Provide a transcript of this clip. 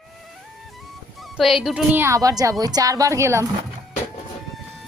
তো এই দুটো নিয়ে আবার যাবো, এই চারবার গেলাম।